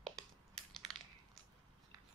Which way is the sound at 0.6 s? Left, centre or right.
Centre.